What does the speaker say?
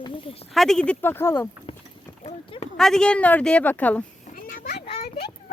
Hadi gidip bakalım. Hadi gelin ördeğe bakalım. Anne bak ördek.